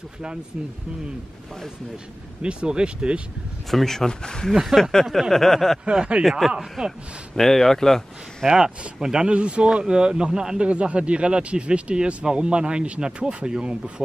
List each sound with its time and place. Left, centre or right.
2.4 s speech: right
3.7 s speech: centre
4.6 s speech: centre
5.3 s speech: centre
5.9 s speech: right
6.8 s speech: centre
7.3 s speech: centre
8.5 s speech: centre
10.7 s speech: right